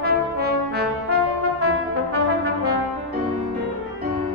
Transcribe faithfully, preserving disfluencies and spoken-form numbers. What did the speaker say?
(no speech)